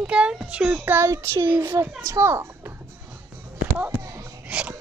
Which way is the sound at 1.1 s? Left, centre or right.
Right.